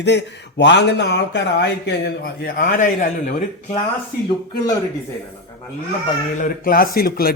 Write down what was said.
ഇത് വാങ്ങുന്ന ആൾക്കാരായിരിക്കും ആരായാലും ഇല്ല, ഒരു ക്ലാസി ലുക്കുള്ള ഒരു ഡിസൈനാണ്. നല്ല ഭംഗിയുള്ള ഒരു ക്ലാസി ലുക്കുള്ള.